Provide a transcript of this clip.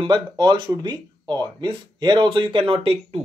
Number, all should be odd. Means here also you cannot take 2.